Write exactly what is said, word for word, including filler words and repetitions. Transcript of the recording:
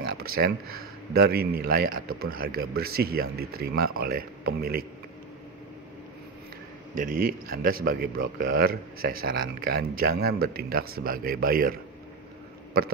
Persen dari nilai ataupun harga bersih yang diterima oleh pemilik. Jadi, Anda sebagai broker, saya sarankan jangan bertindak sebagai buyer.